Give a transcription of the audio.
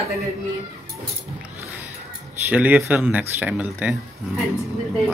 गर्मी है। चलिए फिर नेक्स्ट टाइम मिलते हैं। हाँ जी, मिलते हैं।